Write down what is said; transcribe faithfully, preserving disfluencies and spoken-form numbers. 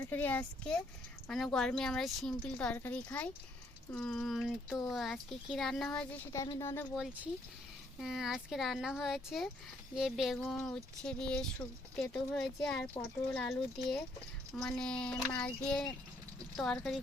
তরকারি আজকে মানে গরমে আমরা সিম্পল তরকারি খাই। তো আজকে কি রান্না হয়েছে সেটা আমি তোমাদের বলছি। আজকে রান্না হয়েছে যে বেগুন উচ্ছে দিয়ে তেতো হয়েছে, আর পটল আলু দিয়ে মানে মাছ দিয়ে তরকারি।